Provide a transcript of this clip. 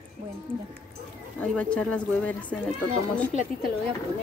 Bueno, ya. Ahí va a echar las hueveras en el totomoxtle. No, en un platito lo voy a poner.